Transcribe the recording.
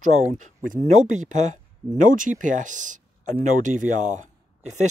Drone with no beeper, no GPS and no DVR. If this